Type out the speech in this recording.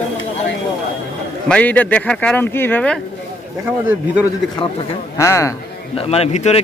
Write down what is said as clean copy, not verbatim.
ভাই, এটা দেখার কারণ কি এইভাবে? দেখাবো যে ভিতরে যদি খারাপ থাকে। হ্যাঁ, মানে ভিতরে।